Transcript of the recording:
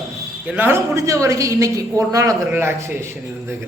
என்னால் முடிஞ்ச வரைக்கும் இன்றைக்கி ஒரு நாள் அந்த ரிலாக்ஸேஷன் இருந்துக்கிறேன்.